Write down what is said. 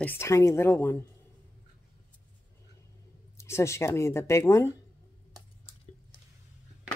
This tiny little one. So she got me the big one.